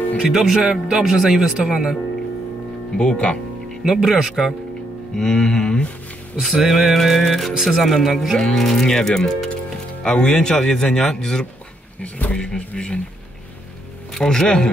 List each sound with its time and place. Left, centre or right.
0.2 s speech: centre
3.0 s music: left
4.0 s speech: centre
5.1 s music: centre
6.4 s music: centre
7.5 s speech: centre
7.8 s music: centre
8.5 s speech: centre
12.0 s speech: left
12.5 s music: left
14.1 s speech: centre